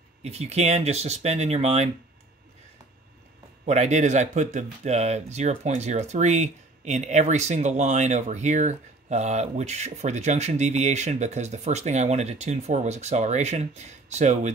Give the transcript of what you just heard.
If you can, just suspend in your mind. What I did is I put the 0.03 in every single line over here, which for the junction deviation, because the first thing I wanted to tune for was acceleration. So with